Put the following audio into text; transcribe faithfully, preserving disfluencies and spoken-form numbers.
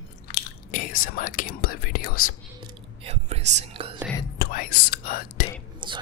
A S M R gameplay videos every single day, twice a day. So.